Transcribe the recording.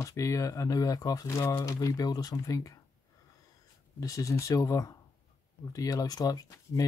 Must be a new aircraft as well, a rebuild or something. This is in silver with the yellow stripes.